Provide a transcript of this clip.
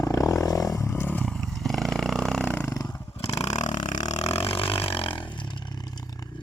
(no speech)